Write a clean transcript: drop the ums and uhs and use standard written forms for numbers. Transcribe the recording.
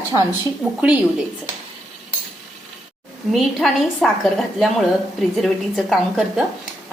छानशी उकळी येऊ द्यायचं. मीठ आणि साखर घातल्यामुळं प्रिझर्वेटिव्हचं काम करतं.